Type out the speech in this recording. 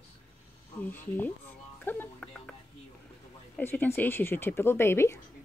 Here she is. Come on. As you can see, she's your typical baby.